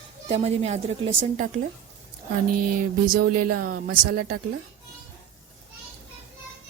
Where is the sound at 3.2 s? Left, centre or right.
Right.